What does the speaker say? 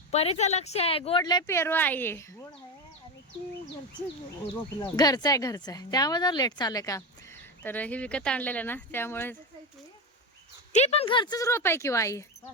परीचं लक्ष आहे, गोडले पेरू आहे. गोड आहे आणि ती घरची रोप लावली. घरचं आहे, घरचं आहे, त्यामुळे जर लेट चालू आहे का. तर हे विकत आणलेलं ना, त्यामुळे. ती पण घरचंच रोप आहे किंवा आई.